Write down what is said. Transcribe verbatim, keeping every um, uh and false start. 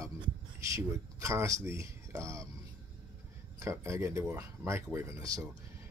Um, she would constantly, um, again, they were microwaving us, so.